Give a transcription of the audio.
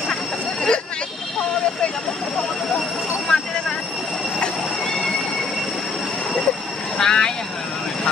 មកទៀតណា តាយ។